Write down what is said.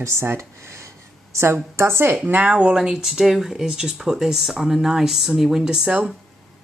I've said. So that's it. Now all I need to do is just put this on a nice sunny windowsill.